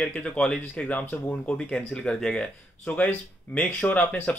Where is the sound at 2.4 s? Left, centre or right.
Left.